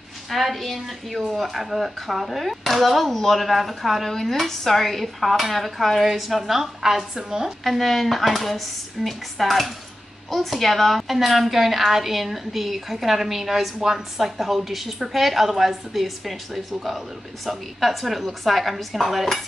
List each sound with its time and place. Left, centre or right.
0.3 s a woman's voice: centre
7.6 s a woman's voice: centre